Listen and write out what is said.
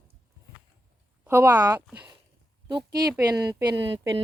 เพราะว่า ตุ๊กกี้เป็น